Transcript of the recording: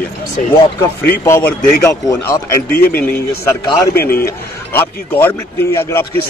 है। वो आपका फ्री पावर देगा कौन? आप एनडीए में नहीं है, सरकार में नहीं है, आपकी गवर्नमेंट नहीं है। अगर आपकी।